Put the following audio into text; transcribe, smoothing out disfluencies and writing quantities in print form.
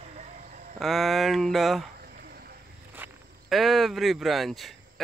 And every branch,